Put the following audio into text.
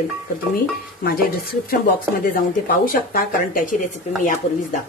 तर तुम्ही माझ्या डिस्क्रिप्शन बॉक्समध्ये जाऊन ते पाहू शकता, कारण त्याची रेसिपी मी यापूर्वीच दाखवली.